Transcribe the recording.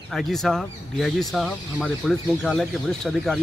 IG साहब, DIG साहब, हमारे पुलिस मुख्यालय के वरिष्ठ अधिकारी।